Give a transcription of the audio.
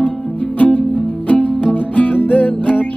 Candela.